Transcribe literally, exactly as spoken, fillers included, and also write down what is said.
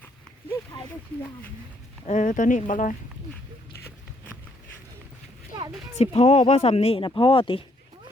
นี่ขายตัวชีย เออตัวนี้บ่ลอย สิพ่อบ่สำนี่นะพ่อติ